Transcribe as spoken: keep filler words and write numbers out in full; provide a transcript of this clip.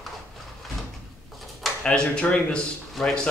As you're turning this right side